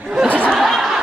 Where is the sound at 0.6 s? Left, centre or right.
Centre.